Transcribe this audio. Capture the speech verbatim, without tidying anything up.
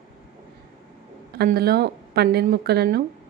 అందులో పన్నీర్ ముక్కలను.